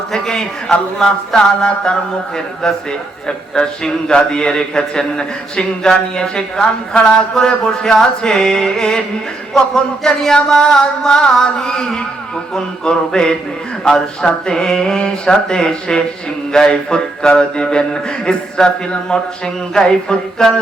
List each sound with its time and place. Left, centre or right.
0.1 s carnatic music: centre
0.9 s a man's voice: centre
3.2 s a man's voice: left
9.6 s carnatic music: centre
12.5 s a man's voice: centre
19.7 s a man's voice: centre